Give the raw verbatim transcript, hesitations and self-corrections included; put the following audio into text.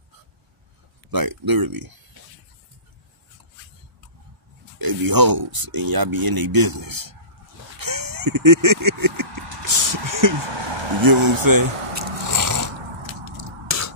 Like, literally. They be hoes and y'all be in their business. You get what I'm saying?